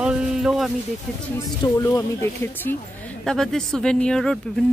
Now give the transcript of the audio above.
স্টলও আমি দেখেছি, স্টলও আমি দেখেছি, তারপর সুভেনিয়ারও বিভিন্ন।